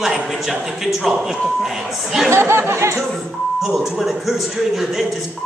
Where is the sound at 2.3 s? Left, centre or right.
Right.